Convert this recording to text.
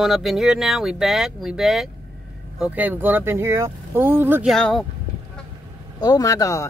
Going up in here now. We back. We back. Okay, we're going up in here. Oh, look, y'all. Oh, my God.